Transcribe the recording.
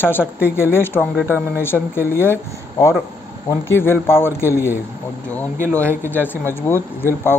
इच्छा शक्ति के लिए, स्ट्रॉन्ग डिटर्मिनेशन के लिए और उनकी will power के लिए, और उनकी लोहे की जैसी मजबूत will power.